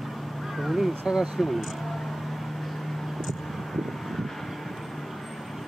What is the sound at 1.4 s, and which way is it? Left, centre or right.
Speech, centre.